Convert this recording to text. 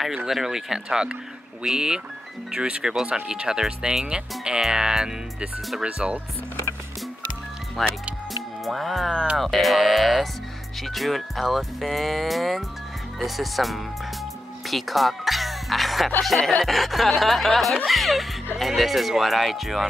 I literally can't talk. We drew scribbles on each other's thing, and this is the results. Like, wow. This, she drew an elephant. This is some peacock action. And this is what I drew on.